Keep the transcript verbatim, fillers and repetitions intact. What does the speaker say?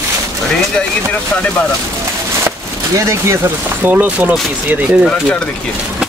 Range आएगी सिर्फ साढ़े बारह। ये देखिए sir, solo solo piece, ये देखिए कलर चार्ट देखिए।